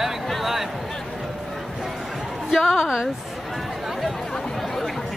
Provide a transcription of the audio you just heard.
Yes.